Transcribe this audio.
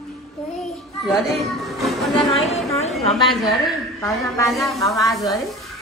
Rửa đi. Con ra nói, bảo bà rửa đi. Bảo ra bà ra, bảo bà rửa đi.